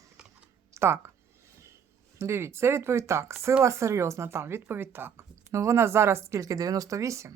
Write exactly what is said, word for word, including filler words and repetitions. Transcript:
Так. Дивіться, це відповідь так. Сила серйозна там, відповідь так. Ну, вона зараз скільки? дев'яносто вісім?